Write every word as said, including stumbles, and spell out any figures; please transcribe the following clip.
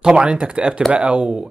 طبعا انت اكتئبت بقى.